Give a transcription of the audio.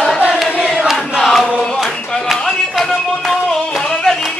అంటరానితనమును వలదని.